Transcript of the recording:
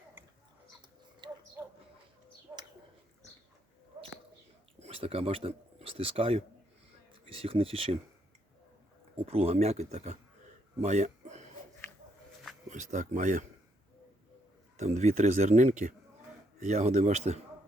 Ось така, бачите, стискаю і сік не тече. Упруга м'якоть така має, ось так має там 2-3 зернинки. Ягоди, бачите,